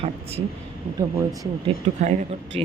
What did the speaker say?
খাচ্ছি, উঠে পড়েছি, উঠে একটু খাই। দেখো ট্রেন।